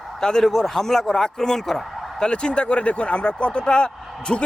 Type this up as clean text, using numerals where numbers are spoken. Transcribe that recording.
তাদের উপর হামলা করা, আক্রমণ করা। তাহলে চিন্তা করে দেখুন আমরা কতটা ঝুঁকি।